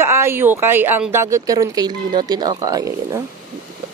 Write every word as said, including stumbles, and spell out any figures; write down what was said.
Kaayo kay ang dagat karon kay linaw, tin-aw kaayo yun ah.